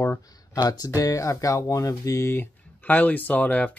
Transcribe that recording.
Today I've got one of the highly sought after